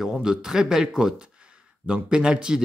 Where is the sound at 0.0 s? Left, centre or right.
Centre.